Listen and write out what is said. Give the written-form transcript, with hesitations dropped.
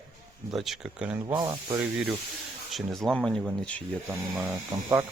Датчика коленвала перевірю, чи не зламані вони, чи є там контакт.